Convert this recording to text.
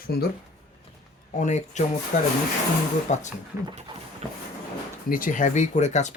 সুন্দর, অনেক চমৎকার এবং সুন্দর পাচ্ছেন। নিচে হেভি করে কাজ।